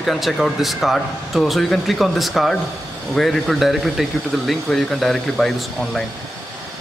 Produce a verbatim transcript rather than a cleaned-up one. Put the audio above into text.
You can check out this card. So, so you can click on this card where it will directly take you to the link where you can directly buy this online.